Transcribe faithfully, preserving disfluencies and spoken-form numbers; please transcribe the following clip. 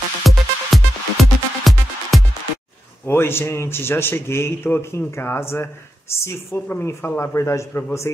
Oi, gente, já cheguei, tô aqui em casa. Se for pra mim falar a verdade pra vocês,